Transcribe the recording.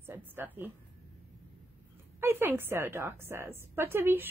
Said Stuffy. I think so, Doc says, but to be